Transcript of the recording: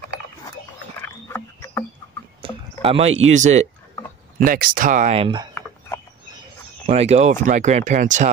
I might use it next time when I go over my grandparents' house.